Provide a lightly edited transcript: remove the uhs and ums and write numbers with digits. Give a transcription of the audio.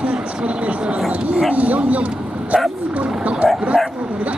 タッチコンテストランド2244、12ポイント、グラントータルが。